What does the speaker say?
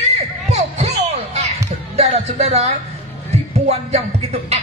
Pukul. Saudara-saudara, tipuan yang begitu.